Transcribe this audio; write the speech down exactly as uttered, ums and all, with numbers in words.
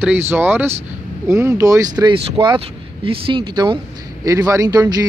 três horas, um, dois, três, quatro e cinco. Então ele varia em torno de